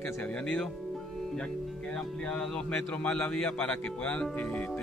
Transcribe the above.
Que se habían ido, ya queda ampliada 2 metros más la vía para que puedan.